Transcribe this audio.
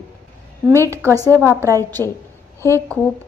मीठ कसे वापरायचे हे खूप.